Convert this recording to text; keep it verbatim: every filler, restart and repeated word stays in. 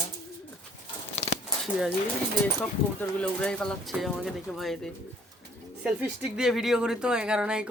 সিরাজি, এই যে সব কবুতরগুলো উড়াই পালাচ্ছে আমাকে দেখে ভয়েতে। সেলফি স্টিক দিয়ে ভিডিও করি তো, এই কারণে।